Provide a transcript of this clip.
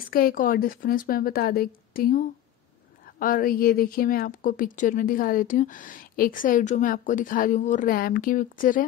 इसका एक और डिफरेंस मैं बता देती हूँ। और ये देखिए, मैं आपको पिक्चर में दिखा देती हूँ। एक साइड जो मैं आपको दिखा रही हूँ वो रैम की पिक्चर है।